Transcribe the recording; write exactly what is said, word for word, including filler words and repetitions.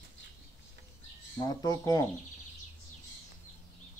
Matou como?